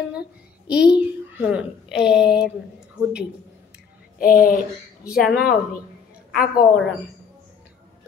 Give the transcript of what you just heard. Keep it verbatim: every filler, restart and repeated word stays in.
E é, Rodrigo. É, dezenove. Agora.